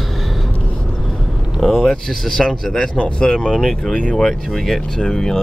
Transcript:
Well, that's just the sunset. That's not thermonuclear. You wait till we get to, you know,